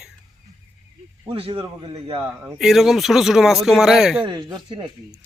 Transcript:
পুলিশে ধরবো কি লিগা? আমি এইরকম ছোট ছোট মাছ কেউ মারে? ধরছি নাকি?